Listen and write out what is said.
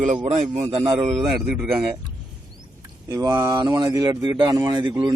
பூரா இப்போ தன்னார்வலர்கள் தான் எடுத்துக்கிட்டு இருக்காங்க. இப்போ அனுமானதியில் எடுத்துக்கிட்டால் அனுமானதி குழு.